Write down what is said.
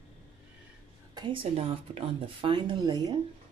Okay, so now I've put on the final layer.